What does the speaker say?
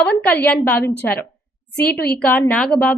పవన్ కళ్యాణ్ భావించారు. సీటు ఇక నాగబాబు.